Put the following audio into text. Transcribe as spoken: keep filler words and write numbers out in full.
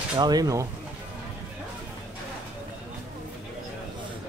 Já vím, no.